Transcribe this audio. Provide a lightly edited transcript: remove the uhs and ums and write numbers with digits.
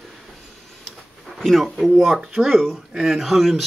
You know, walked through and hung himself.